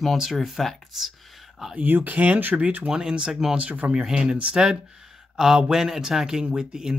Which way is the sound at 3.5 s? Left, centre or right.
Right.